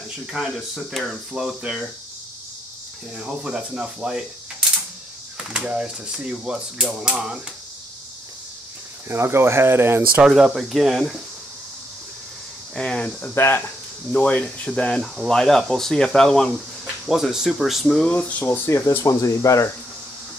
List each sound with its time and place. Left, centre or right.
0.3 s speech: centre
3.2 s speech: centre
9.1 s speech: right
10.2 s speech: centre
12.7 s speech: centre
13.3 s speech: left
14.1 s speech: centre
17.0 s speech: centre
18.1 s speech: left
18.7 s speech: left
19.0 s speech: left